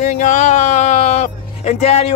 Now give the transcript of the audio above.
Off. And Daddy.